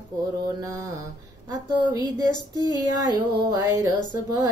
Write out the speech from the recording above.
Corona, આ તો વિદેશથી આયો વાયરસ.